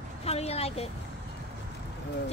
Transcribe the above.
How do you like it?